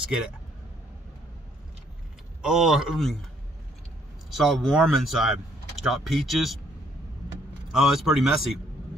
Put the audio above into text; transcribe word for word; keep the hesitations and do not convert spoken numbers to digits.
Get it. Oh, mm. It's all warm inside. It's got peaches. Oh, it's pretty messy.